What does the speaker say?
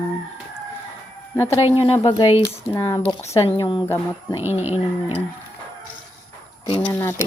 Na-try nyo na ba guys na buksan yung gamot na iniinom nyo? Tingnan natin.